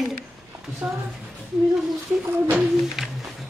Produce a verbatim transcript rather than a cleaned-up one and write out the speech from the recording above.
Ah, mes enfants sont grandis.